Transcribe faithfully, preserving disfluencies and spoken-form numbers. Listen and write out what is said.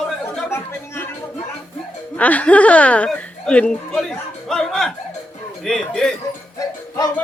อ่า อื่น มามา นี่นี่